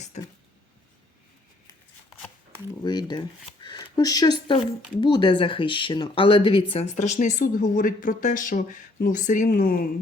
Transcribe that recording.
Вийде. Ну, щось то буде захищено. Але дивіться, страшний суд говорить про те, що, ну, все рівно.